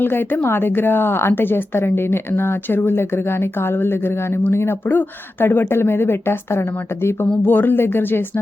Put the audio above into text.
అయితే మా దగ్గర అంతే చేస్తారండి. నా చెరువుల దగ్గర కానీ కాలువల దగ్గర కానీ మునిగినప్పుడు తడిబట్టల మీద పెట్టేస్తారనమాట దీపము. బోరుల దగ్గర చేసినా.